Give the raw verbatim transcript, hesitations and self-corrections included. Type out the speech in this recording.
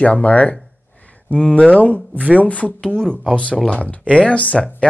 Amar, não vê um futuro ao seu lado. Essa é